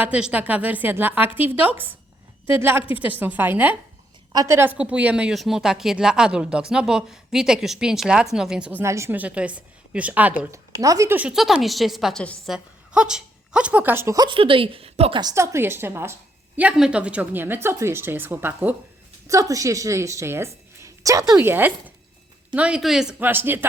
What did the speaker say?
Też taka wersja dla Active Dogs. Te dla Active też są fajne. A teraz kupujemy już mu takie dla Adult Dogs. No bo Witek już 5 lat, no więc uznaliśmy, że to jest już adult. No Witusiu, co tam jeszcze jest w paczeczce? Chodź, chodź pokaż tu, chodź tutaj, pokaż, co tu jeszcze masz. Jak my to wyciągniemy? Co tu jeszcze jest, chłopaku? Co tu się jeszcze jest? Co tu jest? No i tu jest właśnie.